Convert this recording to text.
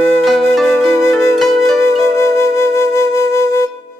(no speech)